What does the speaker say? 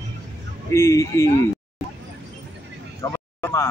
Y ¿cómo se llama?